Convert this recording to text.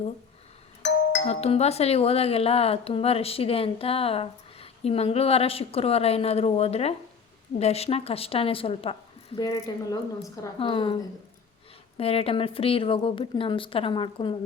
ನಾವು ತುಂಬ ಸಲ ಹೋದಾಗೆಲ್ಲ ತುಂಬ ರಶ್ ಇದೆ ಅಂತ ಈ ಮಂಗಳವಾರ ಶುಕ್ರವಾರ ಏನಾದರೂ ಹೋದರೆ ದರ್ಶನ ಕಷ್ಟನೇ ಸ್ವಲ್ಪ. ಬೇರೆ ಟೈಮಲ್ಲಿ ಹೋಗಿ ನಮಸ್ಕಾರ. ಬೇರೆ ಟೈಮಲ್ಲಿ ಫ್ರೀ ಇರುವಾಗ ಹೋಗ್ಬಿಟ್ಟು ನಮಸ್ಕಾರ ಮಾಡ್ಕೊಂಬಂದು.